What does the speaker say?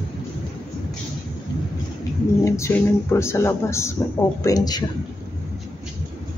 Yan, swimming pool sa labas. May open siya.